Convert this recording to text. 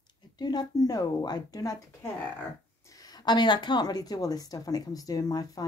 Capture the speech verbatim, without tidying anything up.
I do not know. I do not care. I mean, I can't really do all this stuff when it comes to doing my final.